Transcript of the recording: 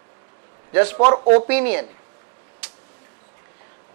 Just for opinion.